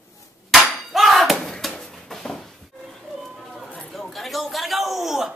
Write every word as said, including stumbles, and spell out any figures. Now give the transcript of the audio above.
Ah! Gotta go, gotta go, gotta go!